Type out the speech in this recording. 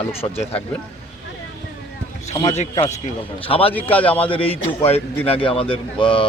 আলোকসজ্জায় থাকবেন। সামাজিক কাজ কি করবেন? সামাজিক কাজ আমাদের এই তো কয়েকদিন আগে আমাদের